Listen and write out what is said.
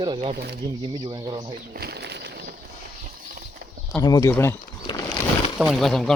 રોજ વાટો gym gym બીજું કંઈ કરવાનું હોય નહીં. આને મોતી આપણે તમારી પાસે.